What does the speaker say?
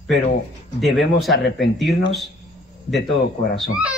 Pero debemos arrepentirnos de todo corazón.